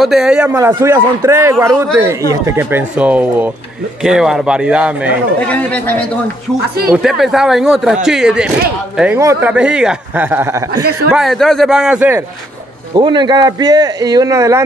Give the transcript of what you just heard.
Dos de ellas más la suya son tres, guarute. Y este que pensó, Hugo. Qué barbaridad, men. Es que mis pensamientos son chucos. Usted pensaba en otras en otra vejiga. Vaya, entonces van a hacer uno en cada pie y uno adelante.